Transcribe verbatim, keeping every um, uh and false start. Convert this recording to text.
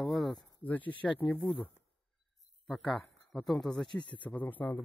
Вот зачищать не буду пока. Потом-то зачистится, потому что надо.